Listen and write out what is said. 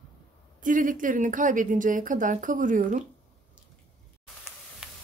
Diriliklerini kaybedinceye kadar kavuruyorum.